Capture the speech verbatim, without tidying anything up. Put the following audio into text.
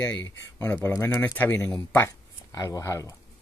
Y bueno, por lo menos en esta vienen un par, algo es algo.